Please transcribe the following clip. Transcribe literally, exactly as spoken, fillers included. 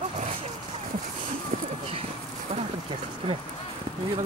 What happened, Kisses? Come here. Come here.